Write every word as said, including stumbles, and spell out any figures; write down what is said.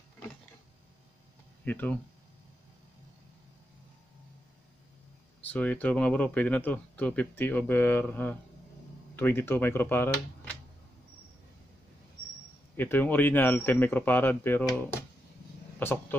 Ito. So ito mga bro, pwede na to. two fifty over uh, twenty-two microfarad. Ito yung original, ten microfarad, pero pasok to.